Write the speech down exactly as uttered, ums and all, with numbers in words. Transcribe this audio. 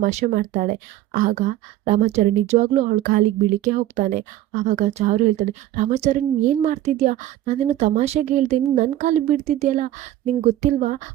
ತಮಾಷೆ ಮಾಡ್ತಾಳೆ. ಆಗ ರಾಮಾಚಾರಿ ನಿಜವಾಗ್ಲೂ ಅವಳ ಕಾಲಿಗೆ ಬೀಳಿಕ್ಕೆ ಹೋಗ್ತಾನೆ. ಆವಾಗ ಚಾರು ಹೇಳ್ತಾಳೆ, ರಾಮಾಚಾರಿ ನೀನು ಏನು ಮಾಡ್ತಿದ್ಯಾ? ನಾನೇನೋ ತಮಾಷೆಗೆ ಹೇಳ್ದೆ, ನೀನು ನನ್ನ ಕಾಲಿಗೆ ಬೀಳ್ತಿದ್ಯಲ್ಲ, ನಿಂಗೆ ಗೊತ್ತಿಲ್ವಾ?